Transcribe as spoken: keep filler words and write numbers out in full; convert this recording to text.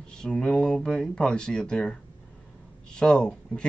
Zoom in a little bit. You probably see it there. So, in case